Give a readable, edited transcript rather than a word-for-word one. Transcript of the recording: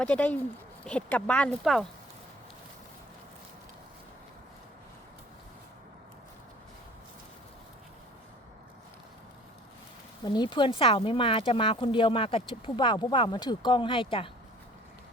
ว่าจะได้เห็ดกลับบ้านหรือเปล่า วันนี้เพื่อนสาวไม่มาจะมาคนเดียวมากับผู้บ่าวผู้บ่าวมาถือกล้องให้จ้ะ